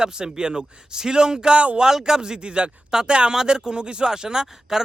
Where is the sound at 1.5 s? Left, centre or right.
Right.